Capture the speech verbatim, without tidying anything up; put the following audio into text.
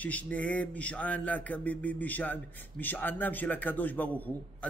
ששניהם משען, משענם של הקדוש ברוך הוא.